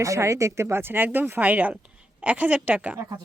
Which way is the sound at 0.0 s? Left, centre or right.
Right.